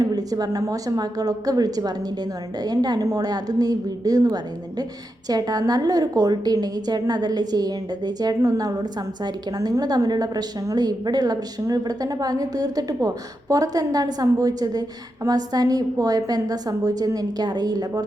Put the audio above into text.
വിളിച്ച് പറഞ്ഞ മോശം വാക്കുകളൊക്കെ വിളിച്ച് പറഞ്ഞില്ലേ എന്ന് പറയുന്നുണ്ട്. എന്റെ അനുമോളെ അത് നീ വിട് എന്ന് പറയുന്നുണ്ട്. ചേട്ടാ നല്ലൊരു ക്വാളിറ്റി ഉണ്ടെങ്കിൽ ചേട്ടൻ അതല്ലേ ചെയ്യേണ്ടത്. ചേട്ടനൊന്ന് അവളോട് സംസാരിക്കണം. നിങ്ങൾ തമ്മിലുള്ള പ്രശ്നങ്ങൾ ഇവിടെയുള്ള പ്രശ്നങ്ങൾ ഇവിടെ തന്നെ പറഞ്ഞ് തീർത്തിട്ട് പോ. പുറത്തെന്താണ് സംഭവിച്ചത്, മസ്താനി പോയപ്പോൾ എന്താ സംഭവിച്ചതെന്ന് എനിക്കറിയില്ല.